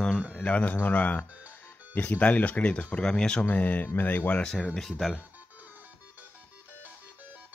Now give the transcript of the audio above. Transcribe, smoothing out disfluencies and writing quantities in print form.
La banda sonora digital y los créditos, porque a mí eso me da igual al ser digital.